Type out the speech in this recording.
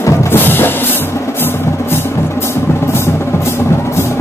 (no speech)